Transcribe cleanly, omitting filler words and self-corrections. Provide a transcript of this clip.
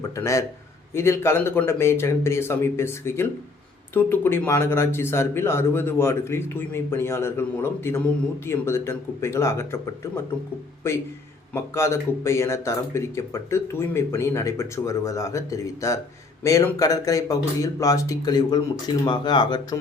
ஈடுபட்டனர். இதில் கலந்து கொண்ட மேயர் ஜெகன் பெரியசாமி பேசுகையில், தூத்துக்குடி மாநகராட்சி சார்பில் 60 வார்டுகளில் தூய்மை பணியாளர்கள் மூலம் தினமும் 180 டன் குப்பைகள் அகற்றப்பட்டு மற்றும் குப்பை மக்காத குப்பை என தரம் பிரிக்கப்பட்டு தூய்மை பணி நடைபெற்று வருவதாக தெரிவித்தார். மேலும் கடற்கரை பகுதியில் பிளாஸ்டிக் கழிவுகள் முற்றிலுமாக அகற்றும்.